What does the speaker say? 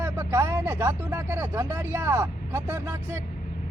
બખાય ને જાતું ના કરે ઝંડાડિયા, ખતરનાક છે.